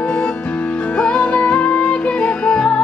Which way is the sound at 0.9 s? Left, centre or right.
Left.